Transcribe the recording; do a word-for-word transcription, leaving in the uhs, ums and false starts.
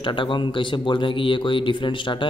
Strata को हम कैसे बोल रहे हैं कि ये कोई डिफरेंट स्टाटा।